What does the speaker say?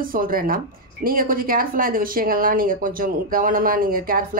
சொல்கிறேன்னா, நீங்கள் கொஞ்சம் கேர்ஃபுல்லாக இந்த விஷயங்கள்லாம் நீங்கள் கொஞ்சம் கவனமாக நீங்கள் கேர்ஃபுல்லாக.